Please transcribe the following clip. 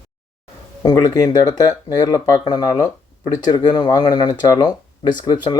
உங்களுக்கு இந்த இடத்த நேரில் பார்க்கணுனாலும் பிடிச்சிருக்குன்னு வாங்கணும்னு நினச்சாலும் டிஸ்கிரிப்ஷனில்.